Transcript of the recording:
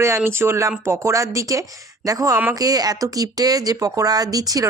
আমি চললাম পকোড়ার দিকে। দেখো আমাকে এত কিপটে যে পকোড়া দিচ্ছিল।